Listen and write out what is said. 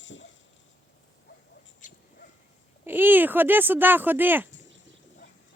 І ходи сюди, ходи.